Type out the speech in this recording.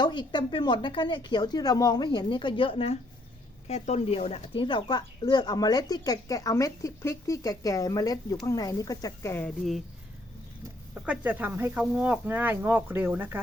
อีกเต็มไปหมดนะคะเนี่ยเขียวที่เรามองไม่เห็นนี่ก็เยอะนะ แค่ต้นเดียวนะทีนี้เราก็เลือกเอาเมล็ดที่แก่ๆเอาเม็ดที่พริกที่แก่ๆเมล็ดอยู่ข้างในนี่ก็จะแก่ดี แล้วก็จะทำให้เขางอกง่ายงอกเร็วนะคะ